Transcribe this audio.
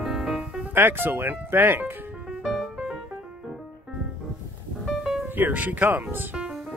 Excellent bank. Here she comes.